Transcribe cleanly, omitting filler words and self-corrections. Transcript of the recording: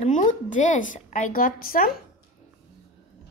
Remove this. I got some.